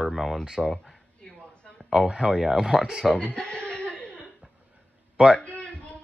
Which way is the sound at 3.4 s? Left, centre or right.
Left.